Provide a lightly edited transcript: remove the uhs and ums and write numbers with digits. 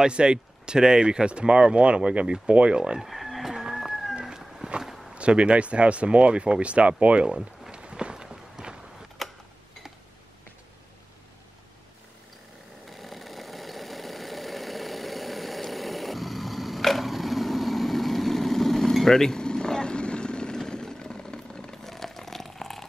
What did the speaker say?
I say today because tomorrow morning we're going to be boiling. So it'd be nice to have some more before we start boiling. Ready? Yeah.